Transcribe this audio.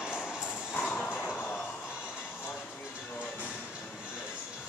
Market means.